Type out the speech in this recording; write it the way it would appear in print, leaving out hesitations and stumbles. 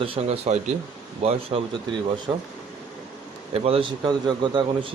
সংখ্যা 6টি, বয়স সর্বোচ্চ 30 বছর। এ পদের শিক্ষাগত যোগ্যতা কোনো।